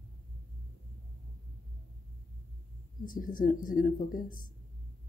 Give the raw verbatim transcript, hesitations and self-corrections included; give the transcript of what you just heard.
Let's see if it's gonna, is it gonna focus?